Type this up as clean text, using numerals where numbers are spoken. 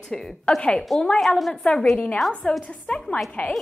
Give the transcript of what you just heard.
too. Okay, all my elements are ready now, so to stack my cake,